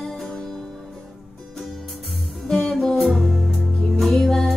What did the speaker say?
でも君は。